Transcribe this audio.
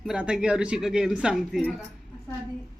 बरं, आता रुचिका गेम सांगते. बघा, असं आधी.